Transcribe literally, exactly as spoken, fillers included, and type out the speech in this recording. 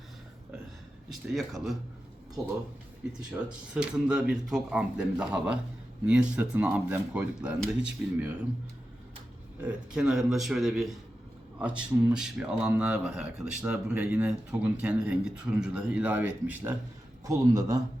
İşte yakalı polo bir tişört. Sırtında bir Togg amblemi daha var. Niye sırtına amblem koyduklarını da hiç bilmiyorum. Evet, kenarında şöyle bir açılmış bir alanlar var arkadaşlar. Buraya yine Togg'un kendi rengi turuncuları ilave etmişler. Kolunda da.